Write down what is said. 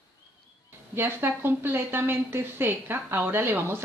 Ya está completamente seca, ahora le vamos